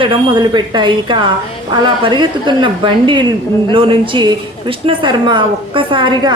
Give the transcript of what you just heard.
మొదలుపెట్టాయి. ఇక అలా పరిగెత్తుతున్న బండిలో నుంచి కృష్ణ శర్మ ఒక్కసారిగా.